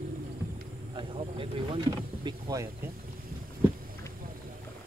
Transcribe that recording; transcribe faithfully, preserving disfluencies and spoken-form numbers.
I hope everyone be quiet, yeah?